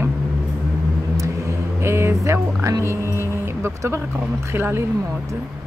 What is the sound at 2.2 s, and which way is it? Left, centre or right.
Speech, right.